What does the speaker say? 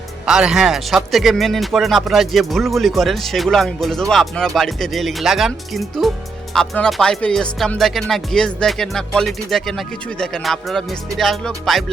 আর হ্যাঁ, সবথেকে main important, আপনারা যে ভুলগুলি করেন সেগুলো আমি বলে দেবো। আপনারা বাড়িতে রেলিং লাগান, কিন্তু আপনারা পাইপের স্টাম্প দেখেন না, গেজ দেখেন না, কোয়ালিটি দেখেন না, কিছুই দেখেন না। আপনারা মিস্ত্রি আসলো পাইপ।